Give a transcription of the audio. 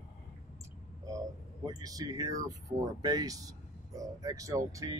What you see here for a base XLT.